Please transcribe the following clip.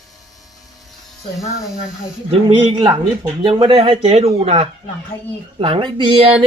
สวยมากเลยงานไทยที่ ยังมีอีกหลังนี้ผมยังไม่ได้ให้เจ๊ดูนะ หลังใครอีก หลังไอ้เบียร์